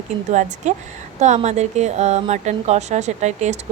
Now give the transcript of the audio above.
কিন্তু আজকে। তো আমাদেরকে মাটন কষা সেটাই টেস্ট।